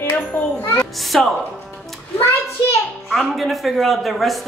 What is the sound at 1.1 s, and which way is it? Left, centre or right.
Speech, centre.